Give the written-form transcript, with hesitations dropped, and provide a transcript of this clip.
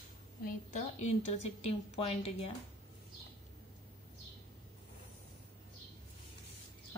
आणि इथं intersecting point घ्या.